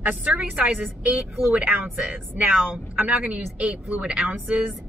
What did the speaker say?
A serving size is 8 fluid ounces. Now, I'm not gonna use 8 fluid ounces.